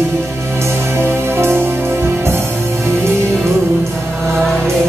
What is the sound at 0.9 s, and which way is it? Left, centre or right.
Music, right.